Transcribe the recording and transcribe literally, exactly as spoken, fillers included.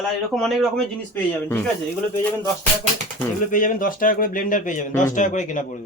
এরকম অনেক রকমের জিনিস পেয়ে যাবেন, ঠিক আছে? এগুলো পেয়ে যাবেন দশ টাকা করে, এগুলো পেয়ে যাবেন দশ টাকা করে। ব্লেন্ডার পেয়ে যাবেন দশ টাকা করে কেনা পড়বে।